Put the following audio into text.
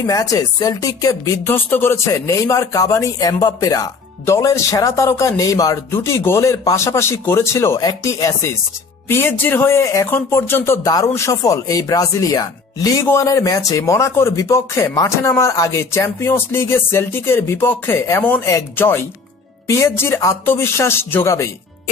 ম্যাচে সেল্টিককে বিধ্বস্ত করেছে নেইমার, কাভানি, এমবাপ্পেরা। দলের সেরা তারকা নেইমার দুটি গোলের পাশাপাশি করেছিল একটি অ্যাসিস্ট। পিএসজির হয়ে এখন পর্যন্ত দারুণ সফল এই ব্রাজিলিয়ান। লিগ ওয়ানের ম্যাচে মোনাকোর বিপক্ষে মাঠে নামার আগে চ্যাম্পিয়ন্স লিগে সেল্টিকের বিপক্ষে এমন এক জয় পিএসজির আত্মবিশ্বাস যোগাবে।